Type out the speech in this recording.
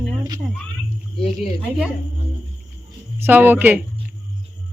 সব ওকে।